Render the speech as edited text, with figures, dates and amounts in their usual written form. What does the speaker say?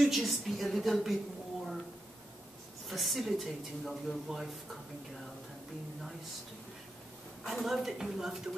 You just be a little bit more facilitating of your wife coming out and being nice to you. I love that you love the